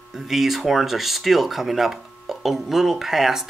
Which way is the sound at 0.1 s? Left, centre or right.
Centre.